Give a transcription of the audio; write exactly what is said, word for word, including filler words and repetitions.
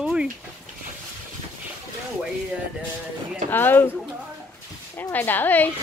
Ui. Ừ. Ra ngoài đỡ đi.